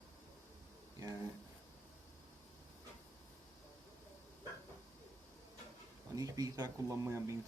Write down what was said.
Yani hani hiç bilgisayar kullanmayan bir